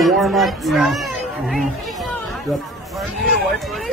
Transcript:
Warm up, yeah. Yep.